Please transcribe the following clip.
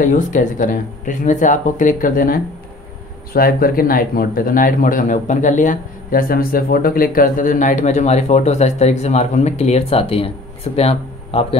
Use कैसे करें। तो इसमें से आपको क्लिक कर देना है स्वाइप करके नाइट मोड पे। तो नाइट मोड हमने ओपन कर लिया। जैसे हम इससे फ़ोटो क्लिक करते हैं तो नाइट में जो हमारी फ़ोटोज़ है इस तरीके से हमारे फ़ोन में क्लियर्स आती हैं। देख सकते हैं आप, आपके।